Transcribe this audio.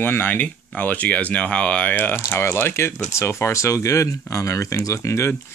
190. I'll let you guys know how I like it, but so far so good. Everything's looking good.